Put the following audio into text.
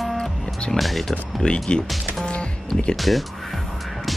Ya, bisi madah ditu 2 igi indicator.